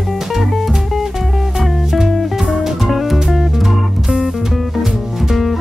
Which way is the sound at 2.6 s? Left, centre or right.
Centre.